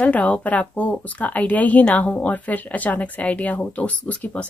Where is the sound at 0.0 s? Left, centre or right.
Left.